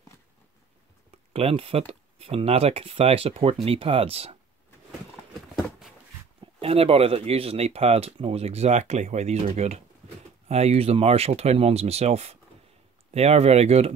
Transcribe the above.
Glenfitt Fanatic Thigh Support Knee Pads. Anybody that uses knee pads knows exactly why these are good. I use the Marshalltown ones myself. They are very good.